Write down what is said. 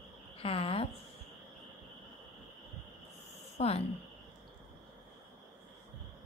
Have fun.